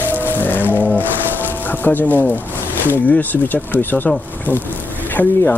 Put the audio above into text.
네, 뭐 갖가지 뭐 지금 USB 잭도 있어서 좀 편리한.